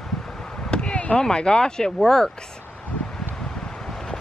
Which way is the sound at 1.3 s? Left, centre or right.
Left.